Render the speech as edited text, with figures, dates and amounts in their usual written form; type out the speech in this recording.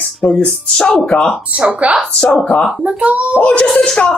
To jest strzałka. Strzałka? Strzałka. No to... O, ciasteczka!